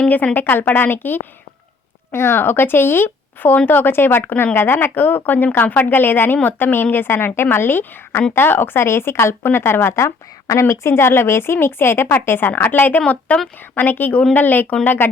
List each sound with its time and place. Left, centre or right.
0.3 s a woman's voice: left
9.9 s a woman's voice: left